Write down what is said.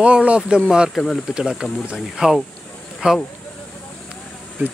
All of them are Kamel Pichada Kamurdangi. How? How?